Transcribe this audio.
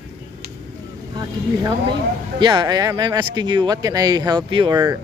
Can you help me? Yeah, I'm asking you, what can I help you or